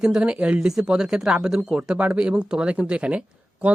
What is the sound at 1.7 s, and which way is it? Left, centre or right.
Speech, centre.